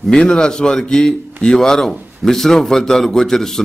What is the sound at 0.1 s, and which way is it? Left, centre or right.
A man's voice, centre.